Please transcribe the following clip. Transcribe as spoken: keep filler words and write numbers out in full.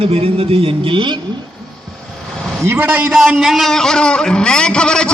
വരുന്നത് എങ്കിൽ ഇവിടെ ഇതാ ഞങ്ങൾ ഒരു രേഖ വരച്ചു.